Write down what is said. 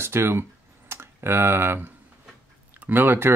To military.